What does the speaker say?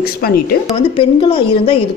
Mix பண்ணிவிட்டு வந்து பெண்களாக இருந்தால் இது.